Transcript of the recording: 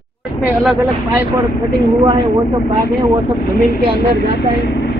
में अलग अलग पाइप और कटिंग हुआ है, वो सब बाग है, वो सब जमीन के अंदर जाता है।